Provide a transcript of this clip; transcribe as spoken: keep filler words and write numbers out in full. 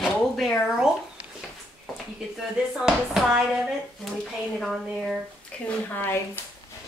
Old barrel. You could throw this on the side of it, and we paint it on there, coon hides.